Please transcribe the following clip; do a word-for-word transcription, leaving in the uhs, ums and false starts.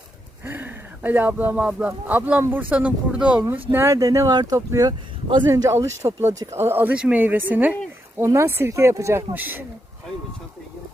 Hadi ablam ablam. Ablam Bursa'nın kurdu olmuş. Nerede ne var topluyor. Az önce alış topladık. Alış meyvesini. Ondan sirke yapacakmış.